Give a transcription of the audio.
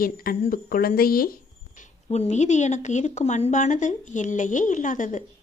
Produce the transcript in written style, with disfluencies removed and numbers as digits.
என் அன்பு குழந்தையே, உன் மீது எனக்கு இருக்கும் அன்பானது எல்லையே இல்லாதது.